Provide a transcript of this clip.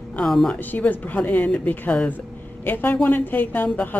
She was brought in because if I wouldn't take them, the